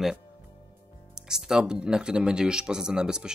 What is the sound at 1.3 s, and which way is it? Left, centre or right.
Speech, centre.